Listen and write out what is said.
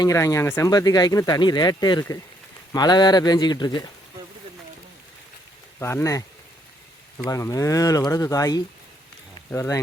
வாங்கிறாங்க. அங்கே செம்பருத்தி காய்க்குன்னு தனி ரேட்டே இருக்குது. மழை வேற பேஞ்சிக்கிட்டு இருக்கு. இப்போ அண்ணன் பாருங்க, மேலே வடக்கு காய். இவர் தான்.